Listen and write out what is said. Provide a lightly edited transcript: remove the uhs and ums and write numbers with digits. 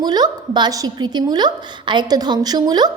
বা স্বীকৃতিমূলক, আর একটা ধ্বংসমূলক।